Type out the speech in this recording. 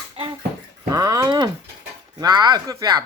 เอานะคือแซ่บ